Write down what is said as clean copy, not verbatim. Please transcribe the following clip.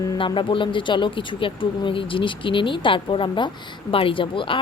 আমরা বললাম যে চলো কিছু একটু জিনিস কিনে নিই, তারপর আমরা বাড়ি যাব। আর।